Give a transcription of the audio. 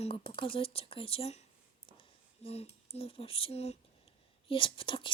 Go pokazać, czekajcie. No, zobaczcie, no. Jest taki.